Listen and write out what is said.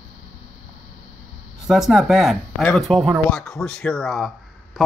So that's not bad. I have a 1200 watt Corsair power.